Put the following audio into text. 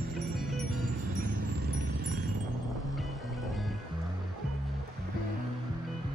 (no speech)